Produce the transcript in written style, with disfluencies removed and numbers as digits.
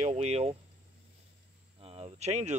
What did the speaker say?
Wheel. The changes.